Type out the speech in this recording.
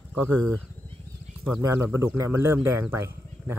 ก็คือ หนวดแมวหนวดปลาดุกเนี่ยมันเริ่มแดงไปนะ